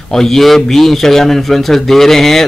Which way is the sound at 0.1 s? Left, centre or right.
Centre.